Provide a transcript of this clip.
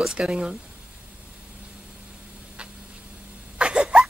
What's going on?